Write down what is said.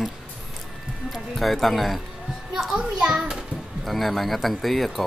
Kai tang e. Tang e mai nga tang ti ko.